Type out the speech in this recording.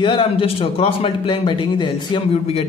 Here I'm just cross multiplying by taking the LCM. We would be getting